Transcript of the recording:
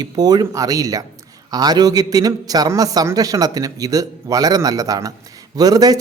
ഇപ്പോഴും അറിയില്ല. ആരോഗ്യത്തിനും ചർമ്മ സംരക്ഷണത്തിനും ഇത് വളരെ നല്ലതാണ്. വെറുതെ.